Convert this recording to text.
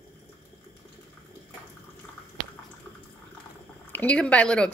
And you can buy little